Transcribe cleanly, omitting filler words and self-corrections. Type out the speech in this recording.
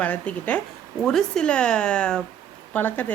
வளர்த்திக்கிட்டேன். ஒரு சில பழக்கத்தை.